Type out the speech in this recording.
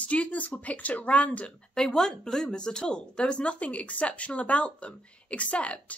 Students were picked at random. They weren't bloomers at all. There was nothing exceptional about them, except